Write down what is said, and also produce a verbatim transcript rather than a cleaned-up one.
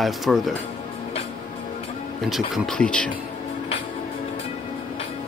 Further into completion.